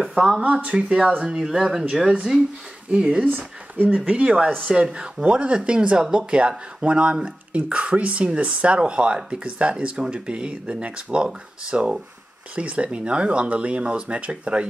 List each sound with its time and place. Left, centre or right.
0.1 s speech: centre
0.4 s speech: right
1.2 s speech: centre
3.3 s speech: right